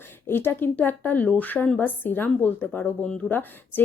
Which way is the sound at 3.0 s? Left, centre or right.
Centre.